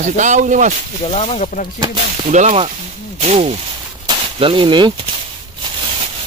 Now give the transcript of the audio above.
Kasih tahu ini, Mas. Udah lama nggak pernah kesini, Bang. Udah lama. Dan ini.